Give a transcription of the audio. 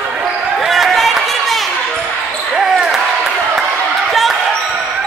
Come on, baby, get it back. Yeah. Joseph.